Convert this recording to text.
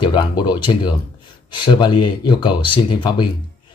Tiểu đoàn bộ đội trên đường, Chevalier yêu cầu xin thêm pháo binh.